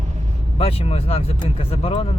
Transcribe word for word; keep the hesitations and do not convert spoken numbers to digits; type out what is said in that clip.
Бачимо знак "Зупинка заборонена".